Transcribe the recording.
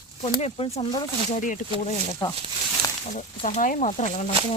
പൊന്നു എപ്പോഴും സന്തത സഹചാരിയായിട്ട് കൂടെയുണ്ട് കേട്ടോ. അത് സഹായം മാത്രമല്ല കണ്ടോ.